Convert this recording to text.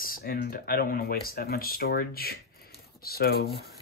And I don't want to waste that much storage, so.